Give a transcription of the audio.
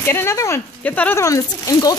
Get another one. Get that other one that's in gold.